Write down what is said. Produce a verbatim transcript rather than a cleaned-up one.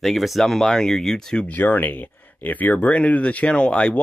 Thank you for stopping by on your YouTube journey. If you're brand new to the channel, I